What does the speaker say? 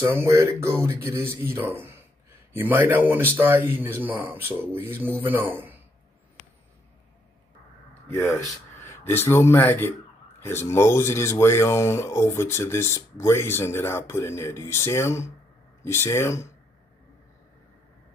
Somewhere to go to get his eat on. He might not want to start eating his mom, so he's moving on. Yes, this little maggot has moseyed his way on over to this raisin that I put in there. Do you see him? You see him?